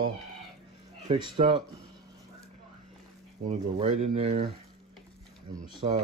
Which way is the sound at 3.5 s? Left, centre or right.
Centre.